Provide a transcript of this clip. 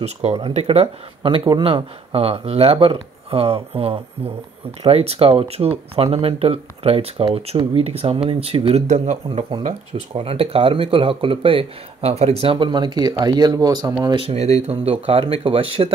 చూసుకోవాలి. అంటే ఇక్కడ మనకి ఉన్న లేబర్ రైట్స్ కావచ్చు, ఫండమెంటల్ రైట్స్ కావచ్చు, వీటికి సంబంధించి విరుద్ధంగా ఉండకుండా చూసుకోవాలి. అంటే కార్మికుల హక్కులపై ఫర్ ఎగ్జాంపుల్ మనకి ILO సమావేశం ఏదైతే ఉందో కార్మిక వశ్యత.